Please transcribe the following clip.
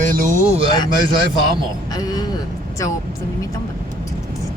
ไม่รู้ไม่ใช่ farmer. เออ จบสามีไม่ต้องแบบ